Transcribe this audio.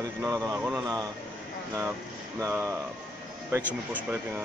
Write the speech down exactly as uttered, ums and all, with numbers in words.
Την ώρα των αγώνων να, να, να παίξουμε όπως πρέπει να.